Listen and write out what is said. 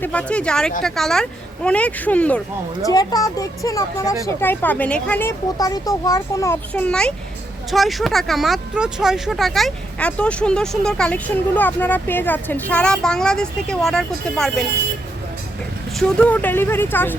পাচ্ছি যে আরেকটা কালার অনেক সুন্দর। যেটা দেখছেন আপনারা সেটাই পাবেন, এখানে প্রতারিত হওয়ার কোনো অপশন নাই। 600 টাকা, মাত্র 600 টাকায় এত সুন্দর সুন্দর কালেকশনগুলো আপনারা পেয়ে যাচ্ছেন। সারা বাংলাদেশ থেকে অর্ডার করতে পারবেন, শুধু ডেলিভারি চার্জ।